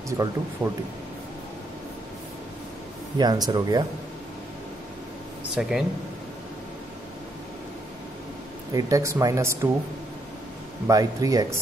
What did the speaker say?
Equal to 40। ये answer हो गया। Second, 8x minus 2 by 3x।